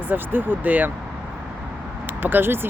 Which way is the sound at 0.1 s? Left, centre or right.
Right.